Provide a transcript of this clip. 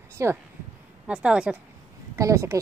Все. Осталось вот колесико.